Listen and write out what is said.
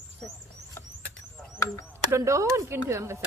โดนๆ กินเถื่อมันก็แ